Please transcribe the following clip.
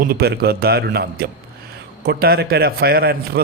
3 പേർക്ക് ദാരുണാന്ത്യം. Kottarakkara fire and